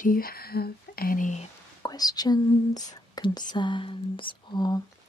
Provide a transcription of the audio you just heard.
Do you have any questions, concerns, or